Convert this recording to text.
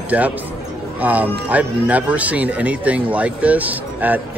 Depth. I've never seen anything like this at